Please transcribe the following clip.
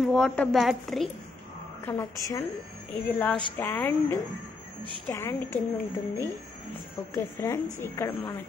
Water battery connection. ఇది ఇలా stand కింద ఉంటుంది. ఓకే ఫ్రెండ్స్, ఇక్కడ మనకి.